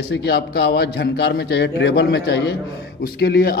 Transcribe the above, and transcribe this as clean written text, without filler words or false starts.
जैसे कि आपका आवाज़ झनकार में चाहिए, ट्रेबल में चाहिए, उसके लिए।